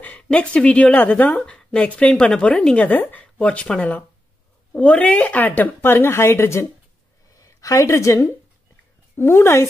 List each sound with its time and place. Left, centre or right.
0.0 s speech: centre
7.3 s a woman's voice: left